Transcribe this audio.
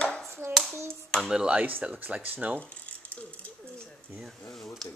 Slurpees. On little ice that looks like snow. Yeah. I don't know what they